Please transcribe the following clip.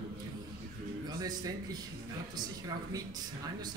Ja, letztendlich hat das sicher auch mit einerseits